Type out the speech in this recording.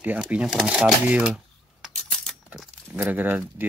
Dia apinya kurang stabil. Gara-gara dia.